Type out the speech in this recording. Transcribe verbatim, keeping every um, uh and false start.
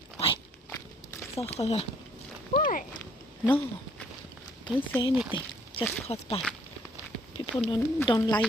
Why? So What? No, don't say anything. Just cross by. People don't don't like.